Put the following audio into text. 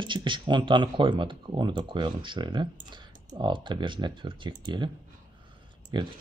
Çıkış kontağını koymadık. Onu da koyalım şöyle. Alta bir network ekleyelim. Bir de